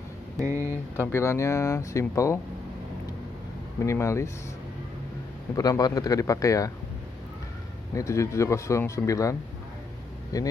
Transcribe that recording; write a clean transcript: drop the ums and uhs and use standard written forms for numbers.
Ini tampilannya simple, minimalis. Ini penampakan ketika dipakai ya. Ini 7709. Ini.